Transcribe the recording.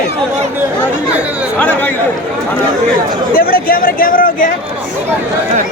എവിടെ camera? Camera okay.